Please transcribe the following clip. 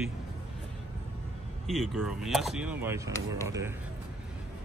He a girl, man. Y'all see nobody trying to wear all that.